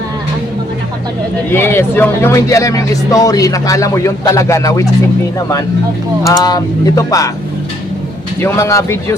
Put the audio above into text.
Ang mga nakapanood din po. Yes, yung hindi alam yung story, nakala mo yun talaga na which is hindi naman. Opo. Ito pa, yung mga video.